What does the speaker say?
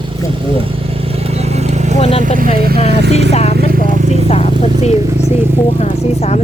เรื่องกู งวดนั้นเพิ่นให้543มันก็ออก43เพิ่นสี่คู่543